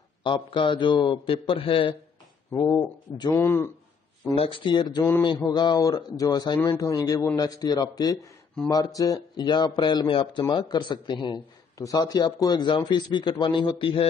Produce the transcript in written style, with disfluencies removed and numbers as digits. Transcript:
आपका जो पेपर है वो जून नेक्स्ट ईयर जून में होगा और जो असाइनमेंट होंगे वो नेक्स्ट ईयर आपके मार्च या अप्रैल में आप जमा कर सकते हैं। तो साथ ही आपको एग्जाम फीस भी कटवानी होती है।